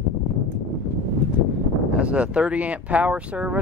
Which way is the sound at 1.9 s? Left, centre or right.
Centre.